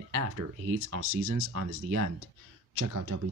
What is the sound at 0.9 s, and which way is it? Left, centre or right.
Speech, right.